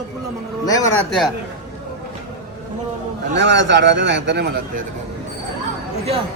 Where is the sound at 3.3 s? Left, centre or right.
Right.